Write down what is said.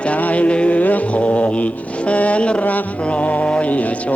ใจเหลือคมแสนรักลอยช